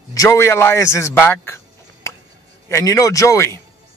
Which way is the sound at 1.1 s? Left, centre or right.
Left.